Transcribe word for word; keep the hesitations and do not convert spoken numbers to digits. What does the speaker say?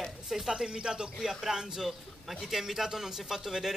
Sei stato invitato qui a pranzo, ma chi ti ha invitato non si è fatto vedere.